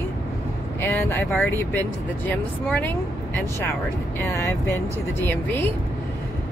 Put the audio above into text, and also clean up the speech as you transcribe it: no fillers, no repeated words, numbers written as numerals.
And I've already been to the gym this morning and showered, and I've been to the DMV.